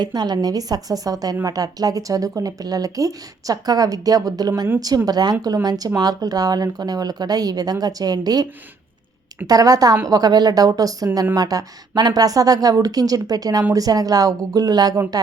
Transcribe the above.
ప్రయత్నాలు అనేవి సక్సెస్ అవుతాయి అన్నమాట. అట్లాగే చదువుకునే పిల్లలకి చక్కగా విద్యాబుద్ధులు, మంచి ర్యాంకులు, మంచి మార్కులు రావాలనుకునే వాళ్ళు కూడా ఈ విధంగా చేయండి. తర్వాత ఒకవేళ డౌట్ వస్తుందన్నమాట, మనం ప్రసాదంగా ఉడికించి పెట్టిన ముడిశనగల గుగ్గుళ్ళు లాగా ఉంటాయి.